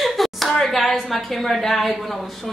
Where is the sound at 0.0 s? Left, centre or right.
Centre.